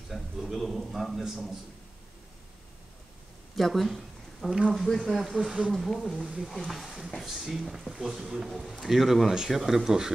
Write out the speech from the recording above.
Це зробила вона не самосуд. Дякую. А вона вбита пострілом в голову в яке місце? Всі постріли в голову. Ігор Іванович, я перепрошую.